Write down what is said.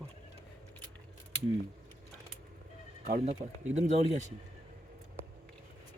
काढून दाखवा, एकदम जवळ घ्या अशी.